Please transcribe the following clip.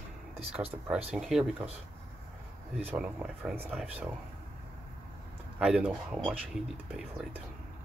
Discuss the pricing here because this is one of my friend's knives, so I don't know how much he did pay for it.